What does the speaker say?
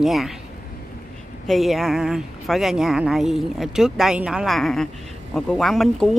Nhà. Thì phở gà nhà này trước đây nó là một cái quán bánh cuốn.